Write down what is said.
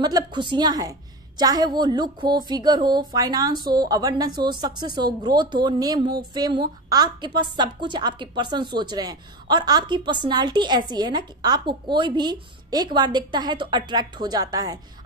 मतलब खुशियां हैं, चाहे वो लुक हो, फिगर हो, फाइनेंस हो, अबंडेंस हो, सक्सेस हो, ग्रोथ हो, नेम हो, फेम हो, आपके पास सब कुछ आपके पर्सन सोच रहे हैं। और आपकी पर्सनालिटी ऐसी है ना कि आपको कोई भी एक बार देखता है तो अट्रैक्ट हो जाता है।